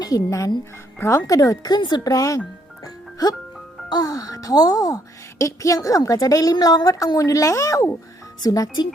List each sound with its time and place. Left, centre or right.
0.0 s a woman's voice: left
0.9 s speech: left
1.3 s speech: left
2.8 s music: left
3.8 s speech: left
5.4 s a woman's voice: left